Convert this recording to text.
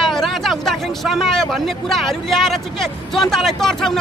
राजा हुँदाखेरि समायो भन्ने कुराहरू ल्याएर चाहिँ के जनतालाई तर्साउन।